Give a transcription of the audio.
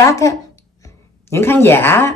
Bác á, những khán giả.